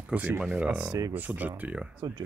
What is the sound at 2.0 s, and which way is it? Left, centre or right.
Speech, right.